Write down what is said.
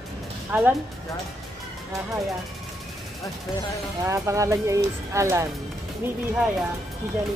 Alan? Ah, hi ah. Pangalan niya is Alan. Maybe hi ah.